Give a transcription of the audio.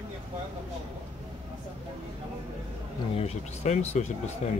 Міне, өшіріп тастаймыз, өшіріп тастаймыз.